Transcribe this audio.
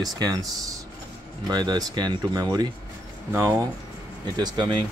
Scans by the scan to memory. Now it is coming.